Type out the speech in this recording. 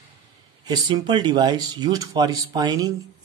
A simple device used for spinning.